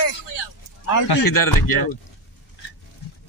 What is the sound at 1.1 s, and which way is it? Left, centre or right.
Speech, left.